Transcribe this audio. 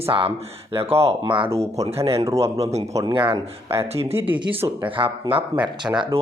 3 แล้วก็มาดูผลคะแนนรวมรวมถึงผลงาน 8 ทีมที่ดีที่สุดนะครับนับแมตช์ชนะด้วย